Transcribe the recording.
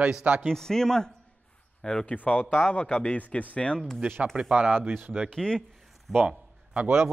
Já está aqui em cima, era o que faltava, acabei esquecendo de deixar preparado isso daqui. Bom, agora